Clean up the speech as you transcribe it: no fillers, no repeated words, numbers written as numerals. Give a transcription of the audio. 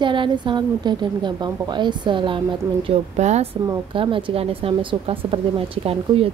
Caranya sangat mudah dan gampang. Pokoknya selamat mencoba. Semoga majikannya sama suka seperti majikanku ya.